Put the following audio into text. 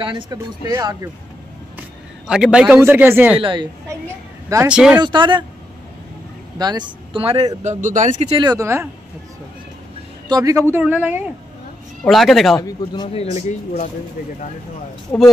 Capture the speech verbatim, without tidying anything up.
दानिश का दोस्त है आकिब। आकिब भाई कबूतर कैसे हैं? दानिश तुम्हारे उस्ताद है? दानिश तुम्हारे दानिश के चेले हो तुम हैं? अच्छा अच्छा। तो अभी कबूतर उड़ने लगे हैं? उड़ा के दिखाओ। अभी कुछ दिनों से लड़के ही उड़ाते थे, देखे दानिश।